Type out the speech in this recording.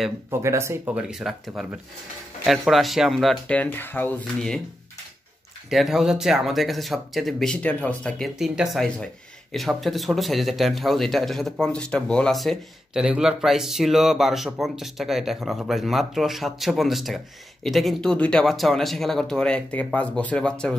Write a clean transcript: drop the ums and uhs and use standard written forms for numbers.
Pocket আছে, এই পকেটে কিছু রাখতে পারবেন। এরপর আসি আমরা টেন্ট হাউস নিয়ে। টেন্ট হাউস হচ্ছে আমাদের কাছে সবচেয়ে বেশি টেন্ট হাউস থাকে, তিনটা সাইজ হয়। এই সবচেয়ে ছোটো সাইজের যে টেন্ট হাউস, এটার সাথে 50টা বল আছে। এটা রেগুলার প্রাইস ছিল 1250 টাকা, এটা এখন অফার প্রাইস মাত্র 750 টাকা। এটা কিন্তু দুইটা বাচ্চা অনায়াসে খেলা করতে পারে, 1 থেকে 5 বছরের বাচ্চা।